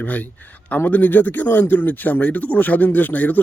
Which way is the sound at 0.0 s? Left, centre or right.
Left.